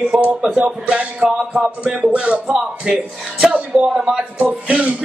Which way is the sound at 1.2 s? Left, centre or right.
Centre.